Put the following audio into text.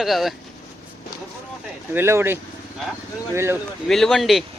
गाव आहे? विलवडी, विलवंडी.